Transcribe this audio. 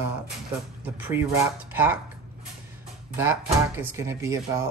The pre-wrapped pack. That pack is going to be about